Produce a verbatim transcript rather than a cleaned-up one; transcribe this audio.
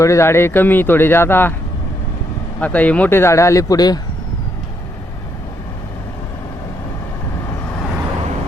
थोडे झाडे कमी, थोडे जादा. आता हे मोठे झाडे आले पुढे.